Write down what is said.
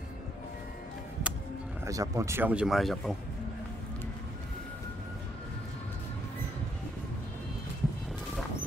Ah, Japão, te amo demais, Japão.